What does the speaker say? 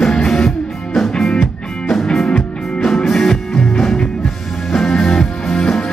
(no speech)